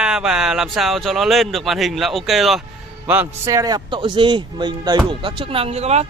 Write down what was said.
và làm sao cho nó lên được màn hình là ok rồi. Vâng, xe đẹp tội gì, mình đầy đủ các chức năng như các bác.